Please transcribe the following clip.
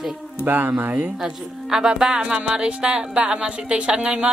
बा आमा है? हजुर, अब बा आमा मरेस् त बा आमासितै सँगै।